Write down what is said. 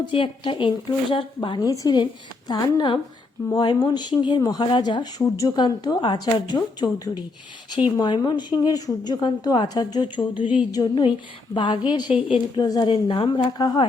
যে একটা এনক্লোজার বানিয়েছিলেন তার নাম ময়মনসিংহের মহারাজা সূর্যকান্ত আচার্য চৌধুরী। সেই ময়মনসিংহের সূর্যকান্ত আচার্য চৌধুরীর জন্যই বাঘের সেই এনক্লোজারের নাম রাখা হয়।